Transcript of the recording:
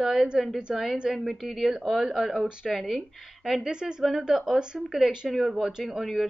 Styles and designs and material all are outstanding, and this is one of the awesome collection you are watching on your